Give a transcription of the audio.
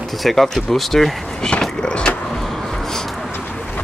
To take off the booster, show you guys.